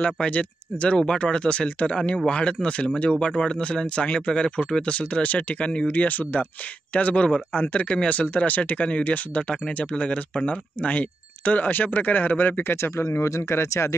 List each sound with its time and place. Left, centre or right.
0.0 s speech: left